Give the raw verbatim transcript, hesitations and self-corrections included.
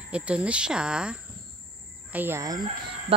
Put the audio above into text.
Ito na siya. Ayan.